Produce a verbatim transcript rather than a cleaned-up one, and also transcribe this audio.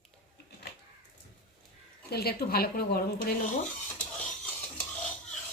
তেলটা একটু ভালো করে গরম করে নেব।